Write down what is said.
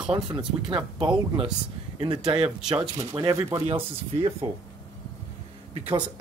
Confidence, we can have boldness in the day of judgment when everybody else is fearful. Because